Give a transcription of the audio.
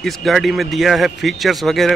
इस गाड़ी में दिया है फीचर्स वगैरह।